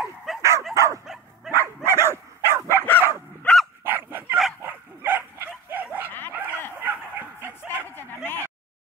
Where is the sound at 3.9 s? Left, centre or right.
Right.